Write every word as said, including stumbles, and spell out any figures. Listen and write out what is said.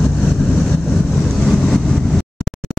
(no speech)